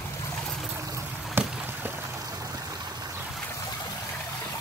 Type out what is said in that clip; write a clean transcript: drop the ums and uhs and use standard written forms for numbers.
(no speech)